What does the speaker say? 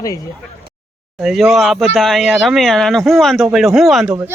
છે. જો આ બધા અહીંયા રમે અને આનો શું વાંધો પડ્યો, શું વાંધો પડ્યો?